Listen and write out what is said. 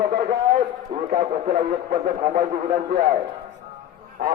सतर्क आहे. एका कुस्तीला एक पंच थांबायची विनंती आहे.